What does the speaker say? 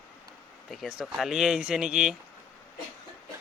পেকেজটো খালীয়ে আহিছে নেকি?